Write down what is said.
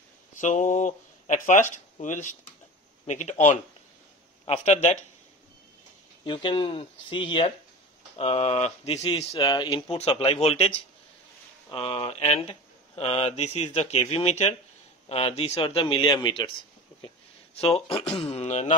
So at first we will make it on. After that you can see here this is input supply voltage, and this is the kV meter, these are the milliammeters. Okay, so now.